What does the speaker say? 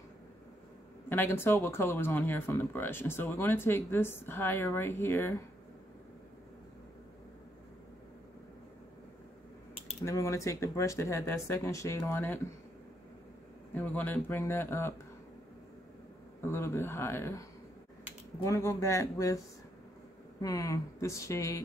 And I can tell what color was on here from the brush. And so we're going to take this higher right here. And then we're going to take the brush that had that second shade on it, and we're going to bring that up a little bit higher. I'm going to go back with this shade.